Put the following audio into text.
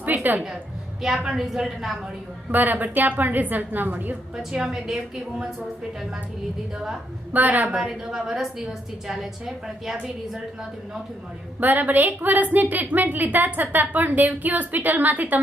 Hospital. ત્યાં પણ result ના મળ્યું. બરાબર, ત્યાં પણ રિઝલ્ટ ના મળ્યું. પછી અમે દેવકી વુમન્સ હોસ્પિટલમાંથી લીધી દવા. ત્યાં અમારી દવા વરસ દિવસથી ચાલે છે, પણ ત્યાં બી રિઝલ્ટ નથી મળ્યું. બરાબર, એક વર્ષની ટ્રીટમેન્ટ લીધા છતાં પણ દેવકી હોસ્પિટલમાંથી તમને.